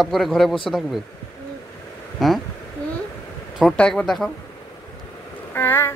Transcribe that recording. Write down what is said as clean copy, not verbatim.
করে ঘরে বসে থাকবে? হ্যাঁ, ঠোঁটটা একবার দেখাও।